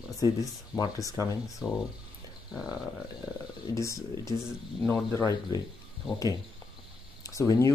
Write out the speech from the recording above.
See, this water is coming, so it is not the right way. Okay, so when you